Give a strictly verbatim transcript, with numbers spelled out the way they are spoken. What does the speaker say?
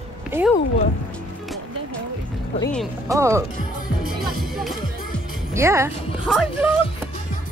Ew. What the hell is clean up? Yeah. Hi vlog.